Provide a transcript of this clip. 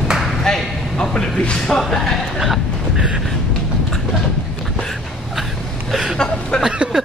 Hey, I'm gonna beat your ass.